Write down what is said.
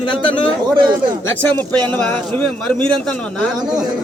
ఎంత? 1,30,000 అన్నవా నువ్వే? మరి మీరెంత అన్నావు అన్నా?